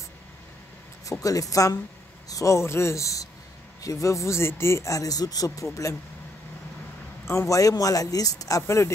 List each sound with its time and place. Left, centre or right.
1.2 s speech: left
7.2 s speech: left